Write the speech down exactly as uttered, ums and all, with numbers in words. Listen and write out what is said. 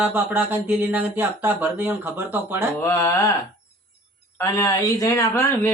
આપણા કંથી લીના કંથી હપ્તા ભર દે એમ ખબર તો પડે. હોવે. અને ઈ જઈને આપણે.